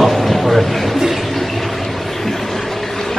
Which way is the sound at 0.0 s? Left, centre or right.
Centre.